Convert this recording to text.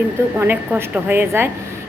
কিন্তু অনেক কষ্ট হয়ে যায়।